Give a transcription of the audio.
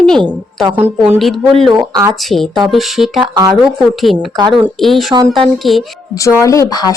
নেই? তখন পণ্ডিত বলল, আছে, তবে সেটা আরও কঠিন, কারণ এই সন্তানকে জলে।